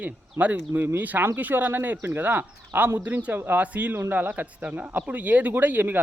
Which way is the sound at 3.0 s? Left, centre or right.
Right.